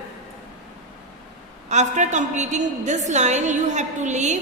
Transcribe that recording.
After completing this line, you have to leave.